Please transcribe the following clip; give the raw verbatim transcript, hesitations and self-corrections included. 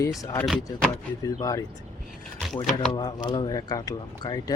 আরবিতে কয় ফিলফিল বাড়িত, ওইটারও ভালো করে কাটলাম, কাইটা।